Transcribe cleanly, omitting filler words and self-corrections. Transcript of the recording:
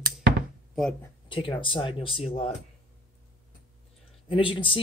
But take it outside and you'll see a lot. And as you can see,